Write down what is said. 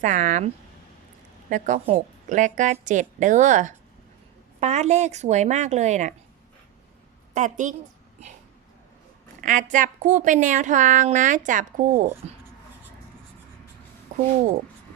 3แล้วก็6และก็7เด้อ ป้าเลขสวยมากเลยน่ะ แต่ติ๊ก อาจจับคู่เป็นแนวทางนะ จับคู่ คู่